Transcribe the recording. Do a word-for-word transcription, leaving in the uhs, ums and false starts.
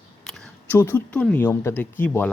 চতুর্থ নিয়মটাতে কি বলা?